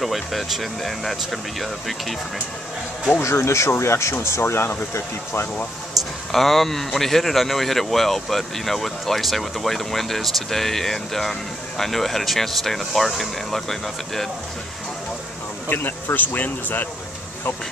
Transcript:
Away pitch, and that's going to be a big key for me. What was your initial reaction when Soriano hit that deep fly to left? When he hit it, I knew he hit it well, but you know, with like I say, with the way the wind is today, and I knew it had a chance to stay in the park, and luckily enough, it did. Getting that first win, does that help with